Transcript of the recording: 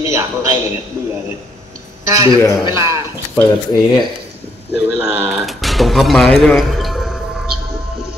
ไม่อยากไล่เลยเนี่ยเบื่อเลย ใช่ เบื่อ เวลา เปิดไอ้เนี่ย เดี๋ยวเวลา ตรงพับไม้ใช่ไหม